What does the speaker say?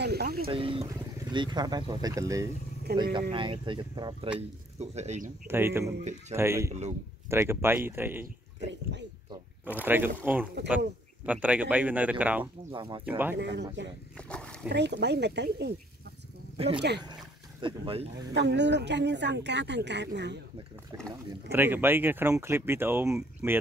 ម្ដង ត្រីលីខ្លះដែរព្រោះត្រីទលេត្រីកាហែត្រីកត្រប់ត្រីទក់ត្រីអីហ្នឹង ត្រីត្រី ត្រីកលូ ត្រីកបីត្រីអី ត្រីកបី ត្រីកអូបើត្រីកបីវានៅតែក្រោម ឡើងមក ខ្ញុំបាច់ ត្រីកបីមិនទៅអីលោកចាស់ ត្រីកបី តំលឺលោកចាស់មានសង្ការតាំងកើតមក នៅក្នុងឃ្លីបហ្នឹងមាន ត្រីកបីគឺក្នុងឃ្លីបវីដេអូមាន។